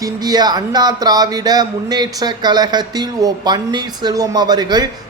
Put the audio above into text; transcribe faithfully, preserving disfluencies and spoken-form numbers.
இந்திய அண்ணா திராவிட முன்னேற்றக் கழகத்தில் ஓ பன்னீர்செல்வம் அவர்கள்.